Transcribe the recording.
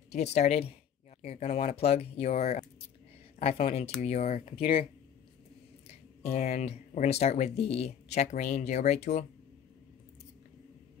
To get started, you're going to want to plug your iPhone into your computer, and we're going to start with the Checkra1n jailbreak tool.